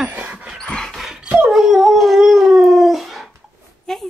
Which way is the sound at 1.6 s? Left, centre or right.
Centre.